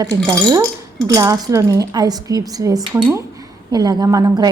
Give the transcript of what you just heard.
తింటారు. గ్లాస్లోని ice cubes వేసుకొని ఇలాగ మనం.